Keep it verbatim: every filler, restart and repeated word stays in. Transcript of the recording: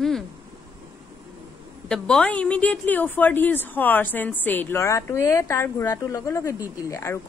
The boy immediately offered his horse and said, ল'ৰাটোৱে তাৰ ঘোঁৰাটো লগে লগে দি দিলে আৰু।